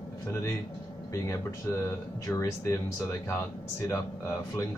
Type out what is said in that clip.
Affinity, being able to duress them so they can't set up a fling.